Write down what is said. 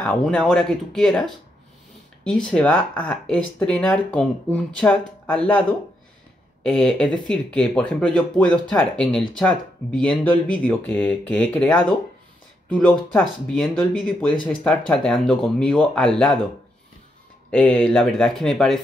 A una hora que tú quieras y se va a estrenar con un chat al lado. Es decir, que por ejemplo yo puedo estar en el chat viendo el vídeo que he creado, tú lo estás viendo el vídeo y puedes estar chateando conmigo al lado. La verdad es que me parece